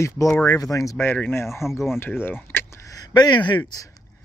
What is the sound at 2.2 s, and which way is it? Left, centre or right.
Vehicle, left.